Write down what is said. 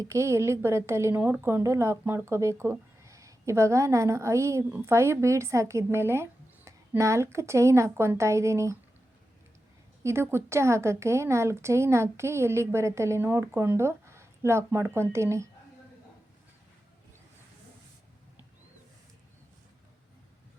ಎಲ್ಲಿಗೆ ಬರುತ್ತೆ ಅಲ್ಲಿ ನೋಡಿಕೊಂಡು ಲಾಕ್ ಮಾಡ್ಕೋಬೇಕು. ಇವಾಗ ನಾನು 5 ಬೀಡ್ಸ್ ಹಾಕಿದ ಮೇಲೆ 4 ಚೈನ್ ಹಾಕ್ಕೊತಾ ಇದ್ದೀನಿ. ಇದು ಕುಚ್ಚ ಹಾಕೋಕ್ಕೆ 4 ಚೈನ್ ಹಾಕಿ ಎಲ್ಲಿಗೆ ಬರುತ್ತೆ ಅಲ್ಲಿ ನೋಡಿಕೊಂಡು ಲಾಕ್ ಮಾಡ್ಕೊತೀನಿ.